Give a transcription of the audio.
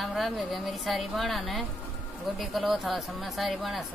राम राम बेबे, मेरी सारी बाहणां नै, गुड्डी क्लॉथ हाउस में सारी बाहणां।